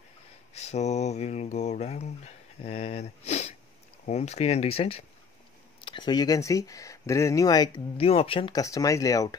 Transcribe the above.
So we will go down and home screen and recent. So you can see there is a new option, customize layout.